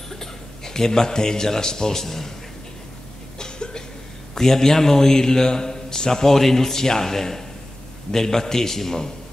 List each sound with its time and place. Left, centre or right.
0.1 s a man's voice: centre
3.3 s cough: left
4.4 s a man's voice: centre